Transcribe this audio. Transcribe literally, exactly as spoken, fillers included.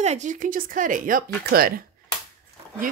That you can just cut it. Yep, you could. You